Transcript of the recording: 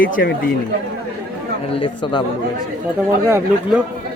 দিচ্ছি, আমি দিইনি। লেপসা দাবলু আছে। কত পড়বে আবলুগুলো?